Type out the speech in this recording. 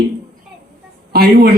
आई.